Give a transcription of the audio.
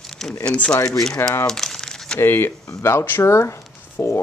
And inside we have a voucher for